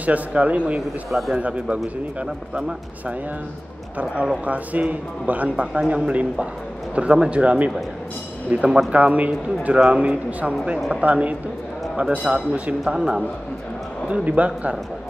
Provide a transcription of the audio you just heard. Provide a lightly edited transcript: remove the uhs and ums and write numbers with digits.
Saya sekali mengikuti pelatihan sapi bagus ini karena pertama saya teralokasi bahan pakan yang melimpah, terutama jerami Pak ya. Di tempat kami itu jerami itu sampai petani itu pada saat musim tanam itu dibakar Pak.